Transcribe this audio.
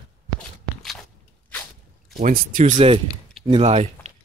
Wednesday, Tuesday, Nilai.